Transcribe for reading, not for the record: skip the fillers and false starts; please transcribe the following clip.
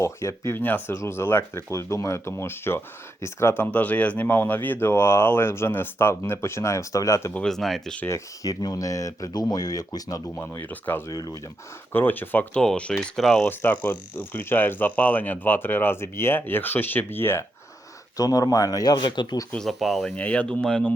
Я півдня сижу з електрикою, думаю, тому що іскра там даже я знімав на відео, але вже не починаю вставляти, бо ви знаєте, що я херню не придумаю якусь надуману і розказую людям. Коротше, факт того, що іскра ось так от включаєш запалення, 2-3 рази б'є, якщо ще б'є, то нормально. Я вже катушку запалення. Я думаю, ну.